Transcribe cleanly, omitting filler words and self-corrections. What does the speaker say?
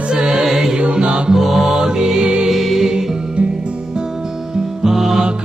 Юнакові. А.